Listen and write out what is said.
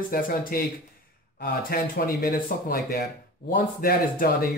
That's going to take 10, 20 minutes, something like that. Once that is done, then